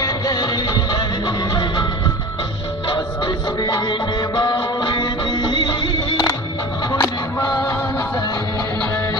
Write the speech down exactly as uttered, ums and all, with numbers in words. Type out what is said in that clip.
درې. از.